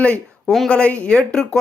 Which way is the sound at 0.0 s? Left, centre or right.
Left.